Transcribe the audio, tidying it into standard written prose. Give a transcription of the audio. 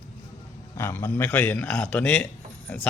มันไม่ค่อยเห็นตัวนี้